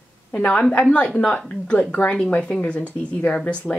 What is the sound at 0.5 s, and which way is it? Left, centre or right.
Speech, centre.